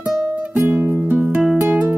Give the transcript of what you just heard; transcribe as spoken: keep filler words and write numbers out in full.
(no speech)